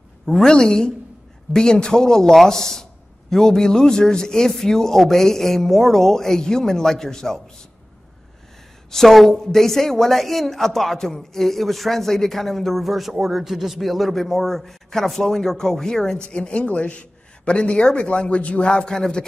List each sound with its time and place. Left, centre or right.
0.3 s a man's voice: centre
8.9 s a woman's voice: centre